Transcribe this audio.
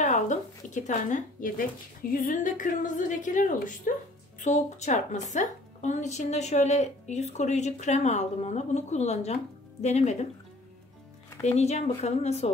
Aldım iki tane yedek. Yüzünde kırmızı lekeler oluştu. Soğuk çarpması. Onun için de şöyle yüz koruyucu krem aldım ona. Bunu kullanacağım. Denemedim. Deneyeceğim bakalım nasıl.